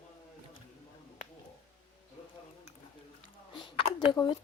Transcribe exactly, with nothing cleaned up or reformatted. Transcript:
내가 왜